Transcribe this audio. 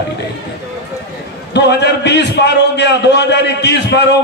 रहेगी। 2020 पार हो गया, 2021 पार हो।